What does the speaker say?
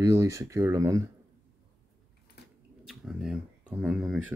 Really secure them in, and then come in with my